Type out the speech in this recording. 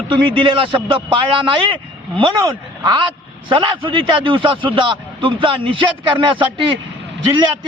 तुम्ही दिलेला शब्द पाळला नाही, म्हणून आज सणासुदीच्या दिवसात सुद्धा तुमचा निषेध करण्यासाठी जिल्ह्यातील.